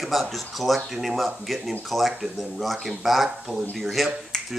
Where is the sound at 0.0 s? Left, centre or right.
Centre.